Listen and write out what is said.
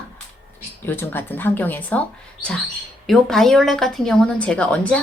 요즘 같은 환경에서. 자, 요 바이올렛 같은 경우는 제가 언제